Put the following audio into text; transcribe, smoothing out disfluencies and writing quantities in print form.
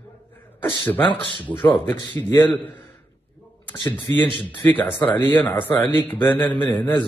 قشب نقشبو. شوف داكشي ديال شد فيا نشد فيك، عصر عليا نعصر عليك، بنان من هنا.